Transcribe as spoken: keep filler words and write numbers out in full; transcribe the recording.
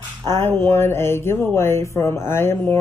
I won a giveaway from I Am Lauren.